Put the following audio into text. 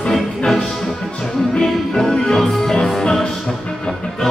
Klikneš, če v mimu jo spoznaš.